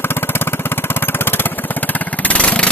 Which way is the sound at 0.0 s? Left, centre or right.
Left.